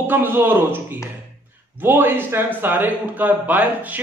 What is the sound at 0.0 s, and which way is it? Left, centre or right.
A man's voice, right.